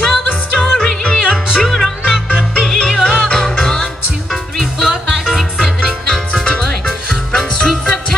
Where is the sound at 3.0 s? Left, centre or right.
Left.